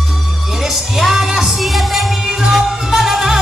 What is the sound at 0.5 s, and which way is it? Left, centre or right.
Music, centre.